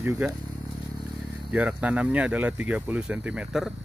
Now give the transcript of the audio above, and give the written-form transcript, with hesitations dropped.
Juga jarak tanamnya adalah 30 cm.